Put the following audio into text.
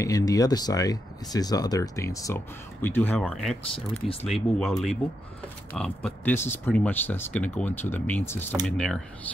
And the other side, it says other things. So we do have our X, everything's labeled, well labeled. But this is pretty much that's going to go into the main system in there.